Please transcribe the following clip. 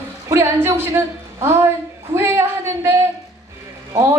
우리 안재욱 씨는 아, 구해야 하는데.